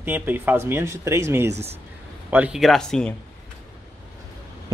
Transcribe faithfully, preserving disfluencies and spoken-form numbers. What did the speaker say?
Tempo aí, faz menos de três meses. Olha que gracinha.